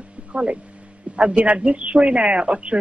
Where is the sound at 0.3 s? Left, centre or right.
Right.